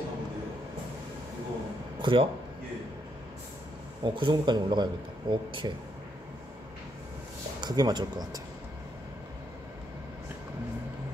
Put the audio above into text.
이거. 그래요? 예. 그 정도까지 올라가야겠다. 오케이. 그게 맞을 것 같아.